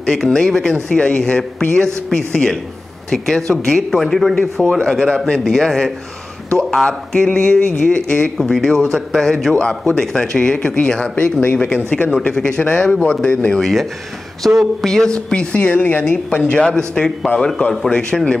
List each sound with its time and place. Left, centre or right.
0.0 s a man's voice: centre
0.9 s speech: left
2.0 s a man's voice: centre
3.9 s a man's voice: centre
5.4 s a man's voice: centre; by 8.2 s left
8.4 s a man's voice: centre
11.9 s speech: left
13.6 s speech: centre
14.5 s a sound: centre
14.9 s speech: centre
16.5 s a man's voice: centre